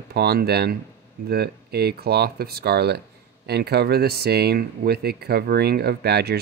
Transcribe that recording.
Upon them a cloth of scarlet, and cover the same with a covering of badger's